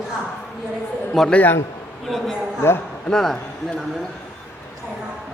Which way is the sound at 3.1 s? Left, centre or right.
Centre.